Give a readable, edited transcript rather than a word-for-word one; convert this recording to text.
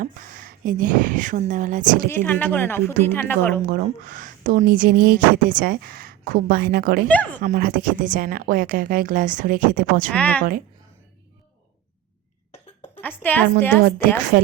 এই যে সন্ধ্যাবেলা ছেলেকে দিয়ে দিলাম একটু দুধ গরম গরম, তো ও নিজে নিয়েই খেতে চায়, খুব বায়না করে, আমার হাতে খেতে চায় না, ও একা একাই গ্লাস ধরে খেতে পছন্দ করে। তার মধ্যে অর্ধেক ফেলে।